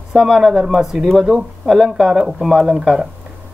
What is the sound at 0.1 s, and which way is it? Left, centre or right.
Speech, centre.